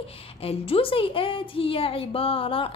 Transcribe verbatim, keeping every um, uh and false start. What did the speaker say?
الجزيئات هي عبارة.